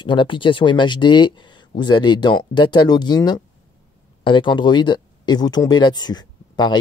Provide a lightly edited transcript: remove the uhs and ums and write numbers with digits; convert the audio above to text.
Dans l'application MHD, vous allez dans Data Login avec Android et vous tombez là-dessus. Pareil.